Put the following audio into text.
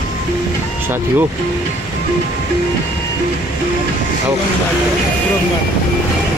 साथी हो। अब।